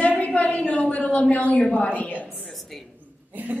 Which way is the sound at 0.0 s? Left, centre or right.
Left.